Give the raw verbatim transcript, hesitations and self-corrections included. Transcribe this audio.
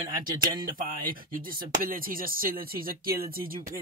And identify your disabilities, abilities, agilities, you.